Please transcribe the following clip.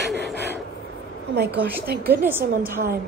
Oh my gosh, thank goodness I'm on time.